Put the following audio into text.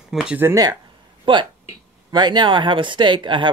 which is in there. But right now I have a steak. I have